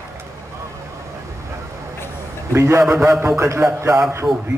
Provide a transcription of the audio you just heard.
બીજા બધા તો કેટલાક 420.